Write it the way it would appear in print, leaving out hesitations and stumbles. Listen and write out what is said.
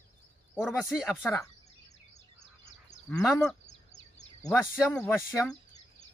Urvashi Apsara मम वश्यम वश्यम।